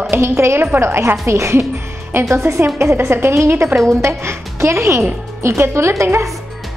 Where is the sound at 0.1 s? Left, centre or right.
Right.